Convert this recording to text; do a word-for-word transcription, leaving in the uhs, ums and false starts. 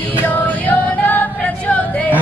धियो यो न प्रचोदयात्।